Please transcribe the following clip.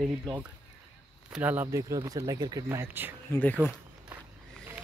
Daily blog. फिलहाल आप देख रहे हो अभी चल रहा है क्रिकेट मैच, देखो।